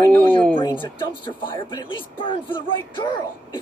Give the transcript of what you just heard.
I know your brain's a dumpster fire, but at least burn for the right girl.